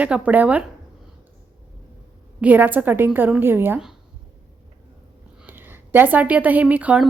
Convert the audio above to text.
कपड्यावर घेराचं कटिंग करून घेऊया. त्यासाठी आता हे मी खण.